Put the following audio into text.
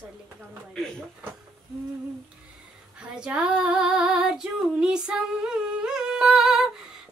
सरले गाउनुभएको थियो। हजार जुनीसम्म।